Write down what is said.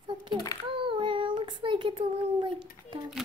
So cute. Oh, and it looks like it's a little like.